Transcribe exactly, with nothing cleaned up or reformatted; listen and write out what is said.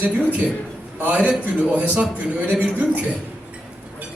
Diyor ki ahiret günü, o hesap günü öyle bir gün ki.